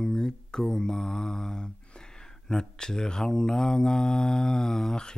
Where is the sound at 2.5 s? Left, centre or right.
Centre.